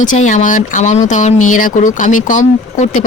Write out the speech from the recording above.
চাই আমার মতো আমার মেয়েরা করুক, আমি কম করতে।